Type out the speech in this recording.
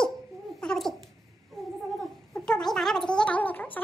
12 बज गए, उठो भाई, 12 बज गई है, टाइम देखो।